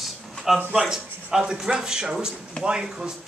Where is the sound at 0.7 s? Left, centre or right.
Centre.